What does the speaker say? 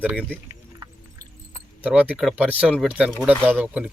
జరిగింది. తర్వాత ఇక్కడ పరిశ్రమలు పెడతాను కూడా దాదాపు కొన్ని.